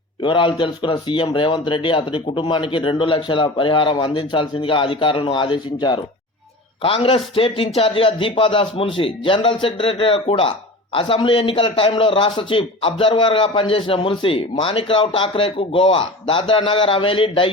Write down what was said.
వివరాలు తెలుసుకున్న సీఎం రేవంత్ రెడ్డి అతడి కుటుంబానికి 2 లక్షల పరిహారం అందించాల్సిందిగా అధికారులను ఆదేశించారు. కాంగ్రెస్ స్టేట్ ఇన్ఛార్జిగా దీపాదాస్ మున్షి, జనరల్ సెక్రటరీగా కూడా అసెంబ్లీ ఎన్నికల టైంలో రాష్ట్ర చీఫ్ అబ్జర్వర్గా పనిచేసిన మున్షి మాణిక్రావు ఠాక్రేకు గోవా, దాద్రా నగర్ హవేలీ,